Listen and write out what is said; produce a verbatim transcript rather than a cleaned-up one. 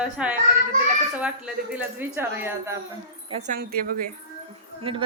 शाळेमध्ये, तर तिला कसं वाटलं ते तिलाच विचारूया आता आपण. काय सांगते बघूया नीट.